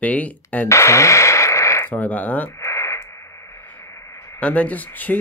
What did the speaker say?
B, enter. Sorry about that. And then just choose.